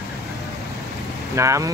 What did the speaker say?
น้ำ